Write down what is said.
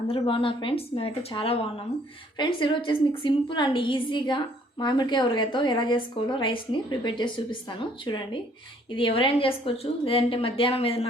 అందరూ బాగున్నారు ఫ్రెండ్స్? మేమైతే చాలా బాగున్నాము ఫ్రెండ్స్. ఈరోజు వచ్చేసి మీకు సింపుల్ అండ్ ఈజీగా మామిడికాయ ఊరగాయతో ఎలా చేసుకోవాలో రైస్ని ప్రిపేర్ చేసి చూపిస్తాను చూడండి. ఇది ఎవరైనా చేసుకోవచ్చు, లేదంటే మధ్యాహ్నం ఏదైనా.